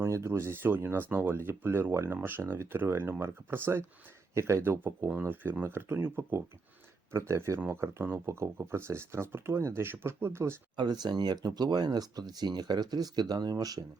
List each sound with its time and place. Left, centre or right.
0.0 s speech: right
10.8 s speech: right